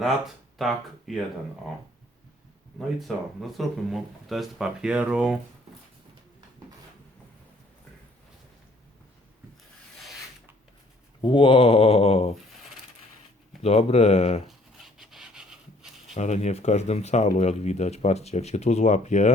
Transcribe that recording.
Rat Tak 1, o. No i co? No zróbmy mu test papieru. Wow! Dobre. Ale nie w każdym calu, jak widać. Patrzcie, jak się tu złapie.